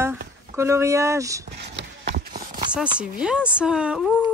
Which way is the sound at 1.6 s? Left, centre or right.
Right.